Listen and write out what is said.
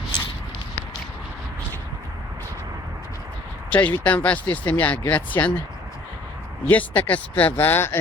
Cześć, witam Was, to jestem ja, Gracjan. Jest taka sprawa.